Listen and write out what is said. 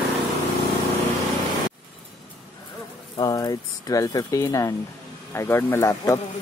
It's 12:15 and I got my laptop.